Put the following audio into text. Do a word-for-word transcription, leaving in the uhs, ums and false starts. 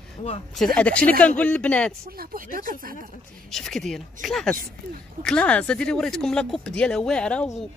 هذاك الشيء اللي كنقول للبنات. والله بوحدها كتهضر. شوف كي دايرة، classe classe. هذه اللي وريتكم la coupe ديالها واعرة و.